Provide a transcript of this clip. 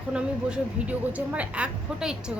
এখন আমি বসে ভিডিও করছি, আমার এক ফোঁটা ইচ্ছে।